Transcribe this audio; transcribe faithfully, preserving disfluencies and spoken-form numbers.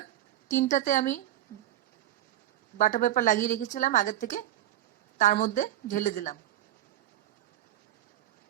টিনটাতে আমি butter paper লাগিয়ে রেখেছিলাম আগের থেকে, তার মধ্যে ঢেলে দিলাম।